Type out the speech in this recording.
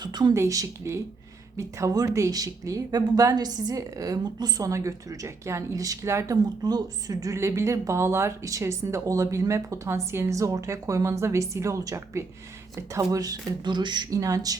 Tutum değişikliği, bir tavır değişikliği ve bu bence sizi mutlu sona götürecek. Yani ilişkilerde mutlu, sürdürülebilir bağlar içerisinde olabilme potansiyelinizi ortaya koymanıza vesile olacak bir tavır, duruş, inanç.